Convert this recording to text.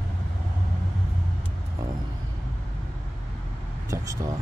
Textar.